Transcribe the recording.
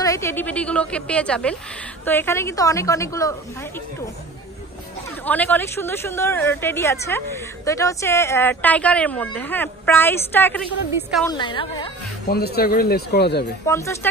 এই টেডি বেডিগুলোকে পেয়ে যাবেন। তো এখানে কিন্তু অনেক অনেকগুলো ভাই একটু অনেক অনেক সুন্দর সুন্দর টেডি আছে। তো এটা হচ্ছে টাইগারের মধ্যে। হ্যাঁ, প্রাইসটা এখানে কোনো ডিসকাউন্ট নাই না ভাইয়া? 50 টাকা করে লেস করা যাবে। 50।